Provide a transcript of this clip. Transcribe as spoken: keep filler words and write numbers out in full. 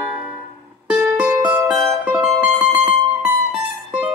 (no speech)